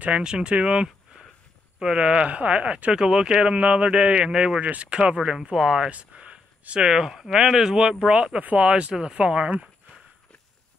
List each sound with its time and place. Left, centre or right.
0.0 s speech: centre
4.6 s speech: right
5.1 s speech: centre
5.9 s a sound: right
6.9 s speech: centre
8.4 s speech: right